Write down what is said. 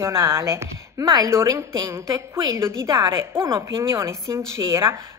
Ma il loro intento è quello di dare un'opinione sincera.